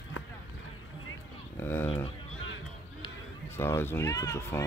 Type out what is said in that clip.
It's always when you put the phone.